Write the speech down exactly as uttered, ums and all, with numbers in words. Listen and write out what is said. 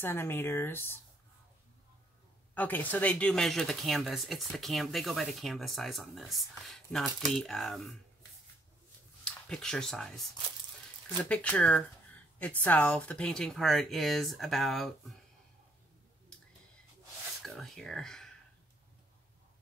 Centimeters. Okay, so they do measure the canvas. It's the cam. They go by the canvas size on this, not the um, picture size. Because the picture itself, the painting part is about, let's go here.